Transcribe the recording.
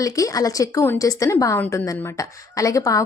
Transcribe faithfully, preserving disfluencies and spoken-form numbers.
అలా చెక్కు ఉంచేస్తేనే బాగుంటుందన్నమాట. అలాగే పావు.